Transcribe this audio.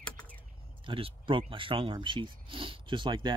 I just broke my Strongarm sheath just like that.